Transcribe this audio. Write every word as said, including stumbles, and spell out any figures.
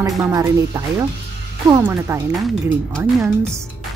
Nagmamarinate tayo, kuha muna tayo ng green onions.